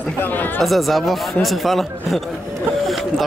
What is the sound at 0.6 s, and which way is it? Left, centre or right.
Speech, centre.